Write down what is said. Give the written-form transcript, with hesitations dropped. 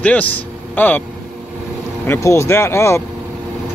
This up, and it pulls that up.